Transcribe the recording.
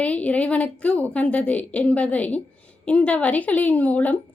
இறைவனுக்கு உகந்தது என்பதை இந்த வரிகளின் மூலம்.